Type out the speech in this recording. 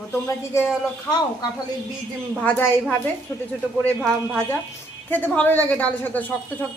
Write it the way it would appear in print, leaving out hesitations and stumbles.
তোমরা কি হলো খাও কাঁঠালের বীজ ভাজা এইভাবে ছোট ছোট করে ভাজা? খেতে ভালোই লাগে ডালের সাথে, শক্ত শক্ত।